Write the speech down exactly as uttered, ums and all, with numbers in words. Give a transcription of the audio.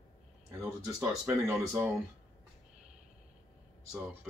And it'll just start spinning on its own. So, but